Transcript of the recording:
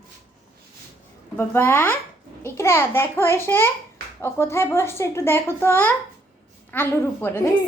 বাবা ইকরা দেখো এসে ও কোথায় বসছে একটু দেখো তো, আলুর উপরে।